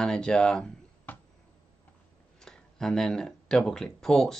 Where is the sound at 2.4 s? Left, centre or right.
Centre.